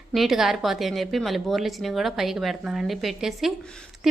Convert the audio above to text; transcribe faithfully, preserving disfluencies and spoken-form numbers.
నీట్గా ఆరిపోతాయి అని చెప్పి మళ్ళీ బోర్లు ఇచ్చినవి కూడా పైకి పెడుతున్నానండి. పెట్టేసి.